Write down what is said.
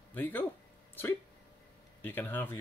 There you go. Sweet. You can have